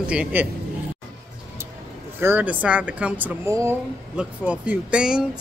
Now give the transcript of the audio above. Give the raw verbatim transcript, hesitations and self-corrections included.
Here. The girl decided to come to the mall, look for a few things.